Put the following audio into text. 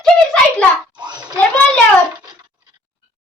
ठेवील साईडला लय बोलल्यावर.